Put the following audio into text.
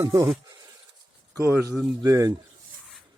Ну, кожен день.